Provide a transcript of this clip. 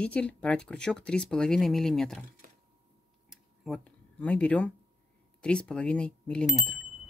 Брать крючок 3,5 миллиметра. Вот мы берем 3,5 миллиметра.